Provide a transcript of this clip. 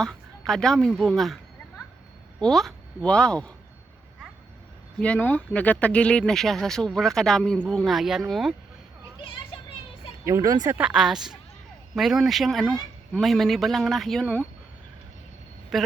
Kadaming bunga. Oh, wow. Yan oh, nagatagilid na siya sa sobra kadaming bunga. Yan oh. Yung doon sa taas, mayroon na siyang ano, may manibalang na yun oh. Pero